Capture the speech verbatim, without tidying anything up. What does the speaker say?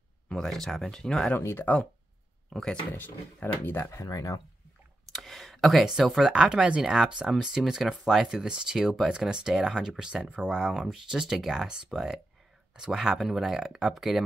Well, that just happened. You know what? I don't need that. Oh, okay, it's finished. I don't need that pen right now. Okay, so for the optimizing apps, I'm assuming it's gonna fly through this too, but it's gonna stay at a hundred percent for a while. I'm just a guess, but that's what happened when I upgraded.